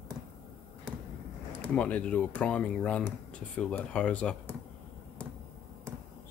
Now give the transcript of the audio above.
We might need to do a priming run to fill that hose up.